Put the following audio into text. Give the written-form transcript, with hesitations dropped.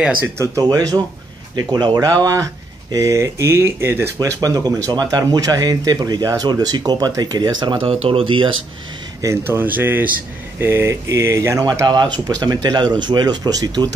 Aceptó todo eso, le colaboraba y después cuando comenzó a matar mucha gente, porque ya se volvió psicópata y quería estar matando todos los días, entonces ya no mataba supuestamente ladronzuelos, prostitutas.